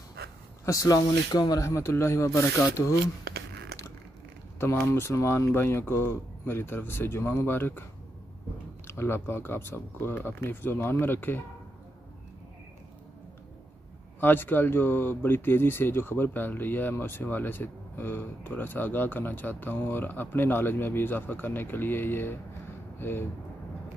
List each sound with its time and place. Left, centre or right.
0.7 s speech: left
1.6 s speech: left
4.6 s speech: left
8.8 s speech: left
14.2 s speech: left